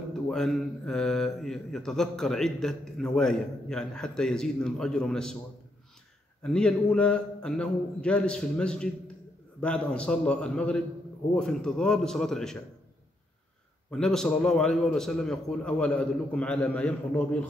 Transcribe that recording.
وأن يتذكر عدة نوايا، يعني حتى يزيد من الأجر ومن الثواب. النية الأولى أنه جالس في المسجد بعد أن صلى المغرب، هو في انتظار لصلاة العشاء، والنبي صلى الله عليه وآله وسلم يقول: أولا أدلكم على ما يمحو الله به.